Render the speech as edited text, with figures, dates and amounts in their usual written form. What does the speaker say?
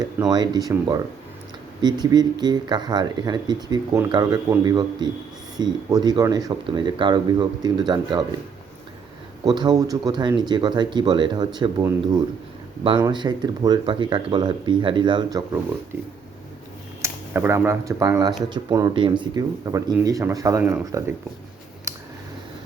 9 December. পৃথিবীর কে কাহার, এখানে পৃথিবীর কোন কারকে কোন বিভক্তি? সি, অধিকরণের সপ্তমী, যে কারক বিভক্তি কিন্তু জানতে হবে। কোথাও উঁচু কোথায় নিচে কথায় কি বলে? এটা হচ্ছে বন্ধুর। বাংলা সাহিত্যের ভোরের পাখি কাকে বলা হয়? বিহারীলাল চক্রবর্তী। তারপরে আমরা হচ্ছে বাংলা আসে হচ্ছে 15টি এমসিকিউ, তারপর ইংলিশ আমরা সাধারণ জ্ঞান অংশটা দেখব।